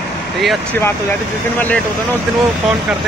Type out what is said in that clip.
तो ये अच्छी बात हो जाती है। जिस दिन मैं लेट होता हूँ ना उस दिन वो फ़ोन करते।